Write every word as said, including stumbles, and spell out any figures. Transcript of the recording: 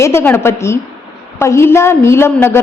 वेद गणपती, पहिला नीलम नगर.